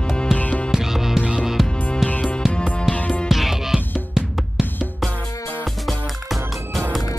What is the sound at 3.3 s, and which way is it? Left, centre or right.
Music, centre.